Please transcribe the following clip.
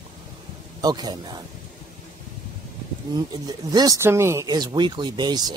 Okay, man. This to me is weekly basis.